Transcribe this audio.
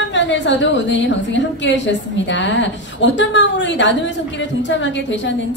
면에서도 오늘 이 방송에 함께해 주셨습니다. 어떤 마음으로 이 나눔의 손길에 동참하게 되셨는지.